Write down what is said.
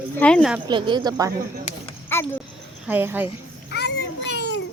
आहे ना आपल्याला इथं पाणी. हाय हाय.